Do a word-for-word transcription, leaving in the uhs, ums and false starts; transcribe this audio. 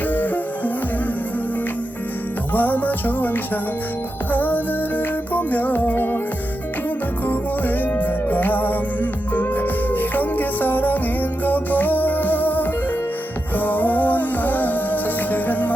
너와 마주 앉아 밤하늘을 보며 꿈을 꾸고 있나 봐. 음, 이런 게 사랑인가 봐. 어, 난 사실은.